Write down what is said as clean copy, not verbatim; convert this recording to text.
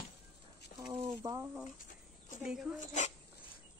ओ वाह, देखो।